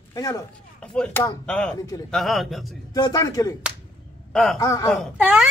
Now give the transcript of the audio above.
E ɲa lɔ. A fɔ. 11. Merci. Tile 11. Ah. Ah.